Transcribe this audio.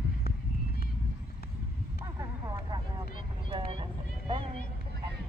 174 on track now, Kimberly Bird and Ben.